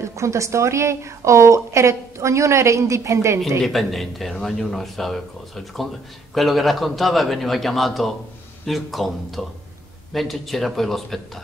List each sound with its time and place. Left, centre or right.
0.0 s a woman's voice: right
3.4 s a man's voice: centre
6.3 s a man's voice: centre